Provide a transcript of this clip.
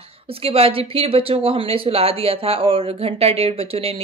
उसके बाद जी फिर बच्चों को हमने सुला दिया था और घंटा डेढ़ बच्चों ने।